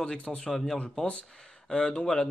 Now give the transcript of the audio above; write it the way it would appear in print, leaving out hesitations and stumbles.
Extensions à venir, je pense. Donc voilà.